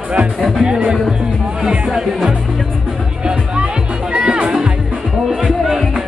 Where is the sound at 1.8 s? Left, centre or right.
Centre.